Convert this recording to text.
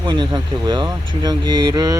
있는 상태고요. 충전기를